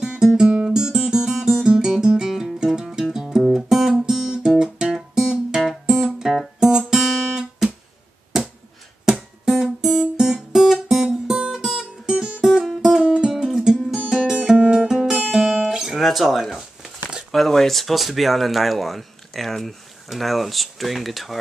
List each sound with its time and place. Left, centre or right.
0.0 s guitar: centre
2.2 s music: centre
6.9 s guitar: centre
9.0 s guitar: centre
11.1 s music: centre
13.3 s music: centre
15.3 s guitar: centre
17.3 s speech: centre